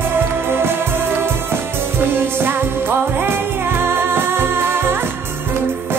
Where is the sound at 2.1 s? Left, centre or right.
Right.